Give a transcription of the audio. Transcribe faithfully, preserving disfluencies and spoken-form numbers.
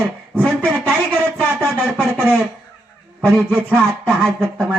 संतेन काही गरज आता धडपड करे, पण जे छ आत्ता हा जग.